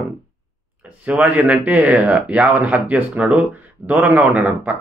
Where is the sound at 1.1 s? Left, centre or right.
Right.